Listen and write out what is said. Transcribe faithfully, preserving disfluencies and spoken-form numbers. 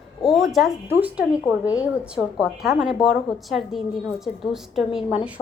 ও just দুষ্টামি করবে, এই হচ্ছে ওর কথা। মানে বড় হচ্ছে আর দিন দিন হচ্ছে দুষ্টমির মানে।